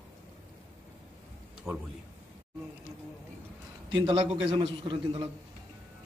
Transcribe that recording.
और बोलिए। तीन तलाक को कैसे महसूस कर रहे हैं? तीन तलाक।